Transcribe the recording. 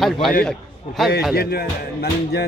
بحال بحال ياك، بحال بحال. ديال المعلم.